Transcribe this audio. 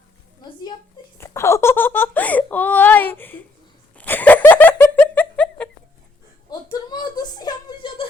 Nasıl yaptıysa. Oy. Oturma odası yapmış adam.